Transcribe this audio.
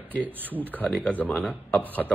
कि सूद खाने का ज़माना अब ख़त्म।